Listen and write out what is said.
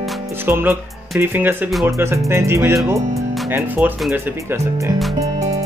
इसको हम लोग 3 फिंगर से भी होल्ड कर सकते हैं जी मेजर को, and 4th finger से भी कर सकते हैं।